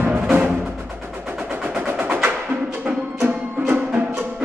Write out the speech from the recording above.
(no speech)